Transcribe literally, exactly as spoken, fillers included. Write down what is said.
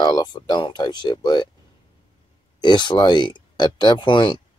All off a dome type shit, but it's like at that point,